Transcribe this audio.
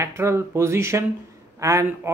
Lateral position and